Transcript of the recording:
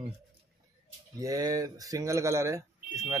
ये single colour है, इसमें।